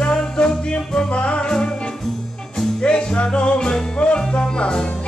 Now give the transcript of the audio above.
Tanto tiempo más que ya no me importa más.